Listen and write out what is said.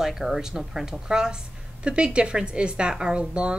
Like our original parental cross. The big difference is that our long